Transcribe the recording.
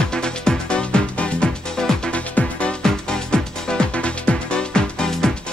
(no speech)